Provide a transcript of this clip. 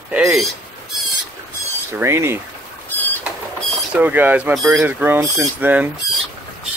Hey, it's rainy. So guys, my bird has grown since then.